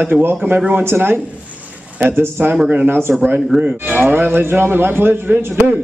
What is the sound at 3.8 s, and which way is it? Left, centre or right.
Speech, right.